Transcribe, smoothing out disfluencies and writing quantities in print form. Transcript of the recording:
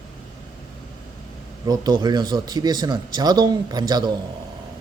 로또 훈련소 TBS는 자동 반자동.